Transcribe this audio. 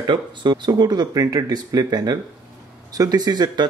So go to the printer display panel. So this is a touch